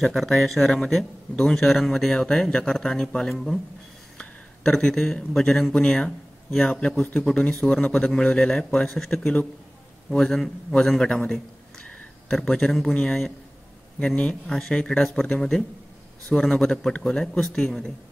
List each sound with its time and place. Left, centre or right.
0.0 s speech: centre
7.0 s a man's voice: left
7.5 s speech: centre
7.8 s a man's voice: left
10.1 s speech: centre
11.8 s a sound: centre
12.9 s speech: centre